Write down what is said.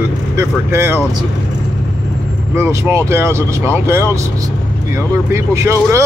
Different towns, little small towns, and the small towns, you know, their people showed